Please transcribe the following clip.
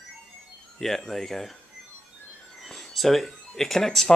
Yeah, there you go. So it connects